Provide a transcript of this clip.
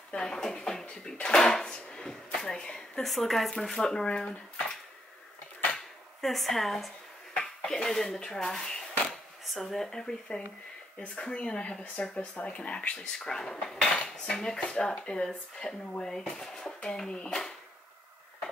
That I think need to be tossed. Like this little guy's been floating around. This has. Getting it in the trash so that everything is clean and I have a surface that I can actually scrub. So next up is putting away any